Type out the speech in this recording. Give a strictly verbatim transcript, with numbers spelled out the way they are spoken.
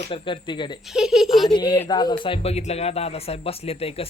तर करते गडे. आणि दादासाहेब बघितलं का? दादासाहेब बसले ते कसं.